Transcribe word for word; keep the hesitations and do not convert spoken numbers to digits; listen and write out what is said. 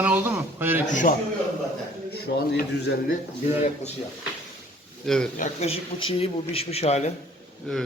Oldu mu? Hayır ekmeği. Şu an. Şu an yedi yüz elli bine yaklaşıyor. Evet. Yaklaşık bu çiğ, bu pişmiş hali. Evet.